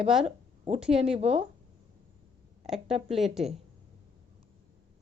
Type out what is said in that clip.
এবার উঠিয়ে নিব একটা প্লেটে।